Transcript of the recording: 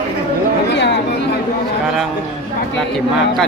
Sekarang lagi makan.